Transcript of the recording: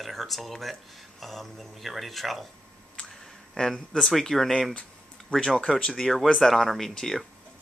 It hurts a little bit, and then we get ready to travel. And this week you were named Regional Coach of the Year. What does that honor mean to you?